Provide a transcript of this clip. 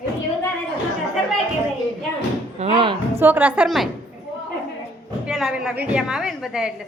હા, છોકરા શરમાય. પેલા પેલા વિડીયામાં આવે ને બધા એટલે.